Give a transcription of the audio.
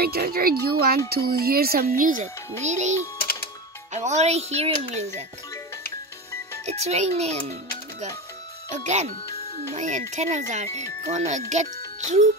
You want to hear some music? Really? I'm already hearing music. It's raining again. My antennas are gonna get through.